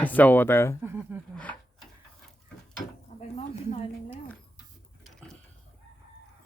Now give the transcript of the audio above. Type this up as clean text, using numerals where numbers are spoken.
โซเตอ เอาไปน้องกินหน่อยหนึ่งแล้ว